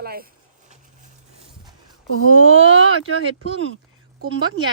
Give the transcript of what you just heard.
อะไร โอ้โห เจอเห็ดผึ้งกลุ่มบักใหญ่